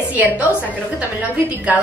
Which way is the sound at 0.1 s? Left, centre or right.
Right.